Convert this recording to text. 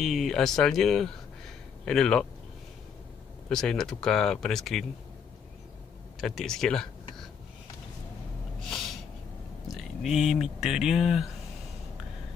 Asalnya analog, terus saya nak tukar pada screen, cantik sikit lah. Ini meter dia.